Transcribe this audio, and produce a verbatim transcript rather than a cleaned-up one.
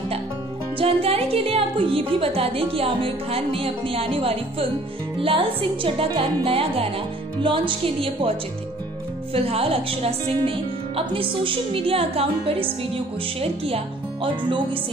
जानकारी के लिए आपको ये भी बता दें कि आमिर खान ने अपनी आने वाली फिल्म लाल सिंह चड्ढा का नया गाना लॉन्च के लिए पहुंचे थे। फिलहाल अक्षरा सिंह ने अपने social media account पर इस वीडियो को शेयर किया और लोग इसे।